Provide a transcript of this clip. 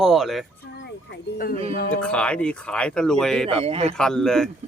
อเลย ใช่ขายดี ขายดีขายซะรวยแบบไม่ทันเลย